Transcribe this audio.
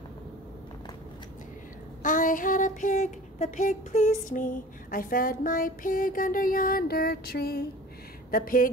I had a pig, the pig pleased me. I fed my pig under yonder tree. The pig